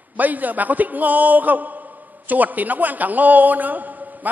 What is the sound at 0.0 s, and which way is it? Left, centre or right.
A man's voice, right.